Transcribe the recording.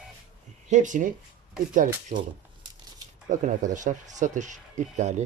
Hepsini iptal etmiş oldum. Bakın arkadaşlar, satış iptali.